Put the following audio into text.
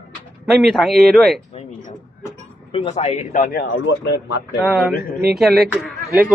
ไม่มีถัง A ด้วย ไม่มีครับ เพิ่งมาใส่ตอนเนี้ยเอาลวดเลิกมัดเลย มีแค่เล็กเล็ก.